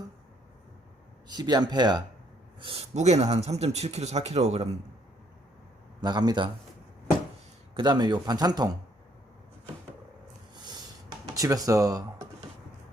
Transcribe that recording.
12A, 무게는 한 3.7kg, 4kg 나갑니다. 그 다음에 요 반찬통, 집에서.